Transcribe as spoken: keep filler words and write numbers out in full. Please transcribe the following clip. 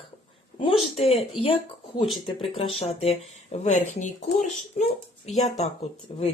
Можете, як хочете, прикрашати верхній корж. Ну, я так от.